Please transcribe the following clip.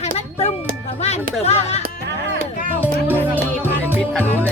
ให้มันตึมประมาณ มันตึมละ ปิดถนนเลย